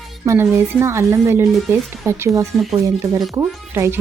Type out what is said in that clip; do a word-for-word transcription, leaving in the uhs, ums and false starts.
మనం వేసిన అల్లం వెల్లుల్లి పేస్ట్ పచ్చివాసన పోయేంత వరకు ఫ్రై.